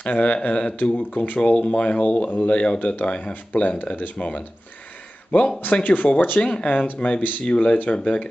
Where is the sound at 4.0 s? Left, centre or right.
Left.